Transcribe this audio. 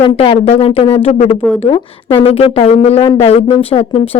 ಗಂಟೆ, ಅರ್ಧ ಗಂಟೆನಾದರೂ ಬಿಡ್ಬೋದು. ನನಗೆ ಟೈಮ್ ಇಲ್ಲ, ಒಂದು 5 ನಿಮಿಷ 10 ನಿಮಿಷ.